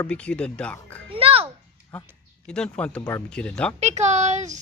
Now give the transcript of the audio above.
Barbecue the duck. No. Huh? You don't want to barbecue the duck? Because.